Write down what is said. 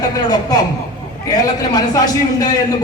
ോടൊപ്പം കേരളത്തിലെ മനസാക്ഷിയുണ്ട് എന്ന്.